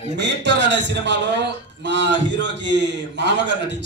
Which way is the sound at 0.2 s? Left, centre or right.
Right.